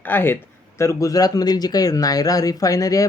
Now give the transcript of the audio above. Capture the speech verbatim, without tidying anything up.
आहेत. तर गुजरातमधील जी काही नायरा रिफायनरी आहे.